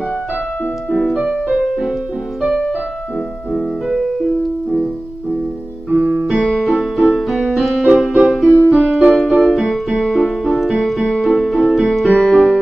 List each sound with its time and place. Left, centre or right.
1.1 s music: centre
3.9 s music: centre
5.9 s music: centre
6.1 s piano: centre
6.6 s keyboard: centre